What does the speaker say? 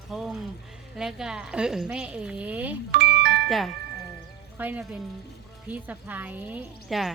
พงษ์และก็ เออเออ แม่เอ๋ จ้ะ ค่อยน่ะเป็นพี่สะใภ้ จ้ะ